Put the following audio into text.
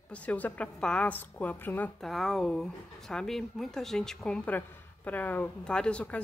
Você usa para Páscoa, para o Natal, sabe? Muita gente compra para várias ocasiões.